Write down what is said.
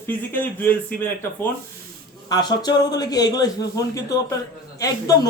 Physically dual সিমের একটা phone. আর সবচেয়ে বড় কথা হলো কি, এইগুলো ফোন কিন্তু আপনার একদম।